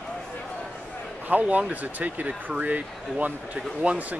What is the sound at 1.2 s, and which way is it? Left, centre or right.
Speech, right.